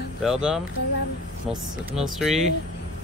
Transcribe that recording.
Beldum. Milcery.